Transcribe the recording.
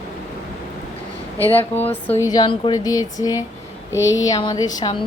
এ দেখো switch on করে দিয়েছে। এই আমাদের সামনে।